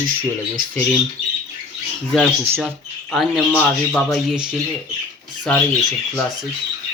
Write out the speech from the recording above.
Şöyle göstereyim. Güzel kuşlar. Anne mavi, baba yeşil, sarı yeşil klasik.